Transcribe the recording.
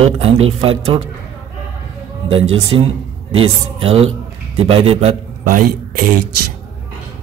Angle factor than using this L divided by H.